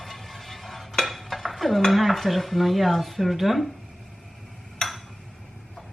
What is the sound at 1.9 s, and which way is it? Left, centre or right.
A woman's voice, centre.